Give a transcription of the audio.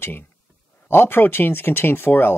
All proteins contain four elements.